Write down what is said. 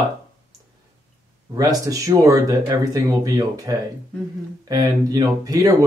Rest assured that everything will be okay. Mm-hmm. And, you know, Peter